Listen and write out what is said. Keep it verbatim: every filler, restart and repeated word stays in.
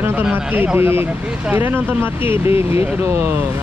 Nonton Mat Kiding. Kira nonton Mat Kiding gitu dong.